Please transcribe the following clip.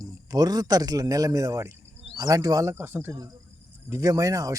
బొర్రుతారు ఇట్లా నేల మీద వాడి. అలాంటి వాళ్ళకు అసలు దివ్యమైన.